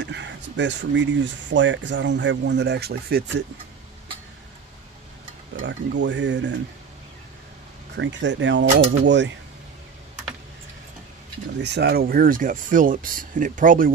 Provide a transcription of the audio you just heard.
It's best for me to use a flat because I don't have one that actually fits it. But I can go ahead and crank that down all the way. Now this side over here has got Phillips, and it probably